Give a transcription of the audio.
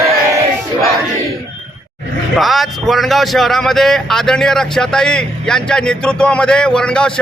आज वरणगाव शहरामध्ये आदरणीय रक्षाताई यांच्या नेतृत्वामध्ये वरणगाव.